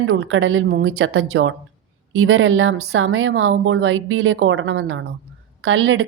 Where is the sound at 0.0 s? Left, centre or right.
Right.